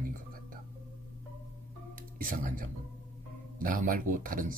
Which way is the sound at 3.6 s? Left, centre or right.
Right.